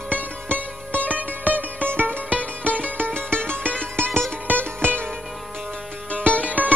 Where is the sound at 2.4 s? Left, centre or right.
Left.